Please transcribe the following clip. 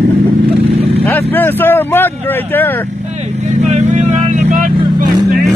That's Minnesota mudding right there. Hey, get my wheel out of the mud for fuck's sake.